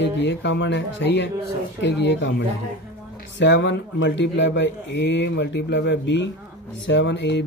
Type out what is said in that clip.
एक ये कॉमन है, सही है, एक ये कॉमन है। 7 multiply by a multiply by b, 7ab।